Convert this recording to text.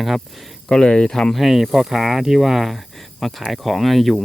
นะครับ ก็เลยทำให้พ่อค้าที่ว่ามาขายของอยู่